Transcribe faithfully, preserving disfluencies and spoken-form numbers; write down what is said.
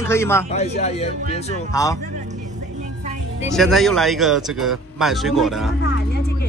可以吗？拍一下别别墅。好。现在又来一个这个卖水果的。